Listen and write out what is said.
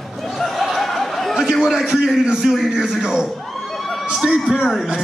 Look at what I created a zillion years ago. Steve Perry, man.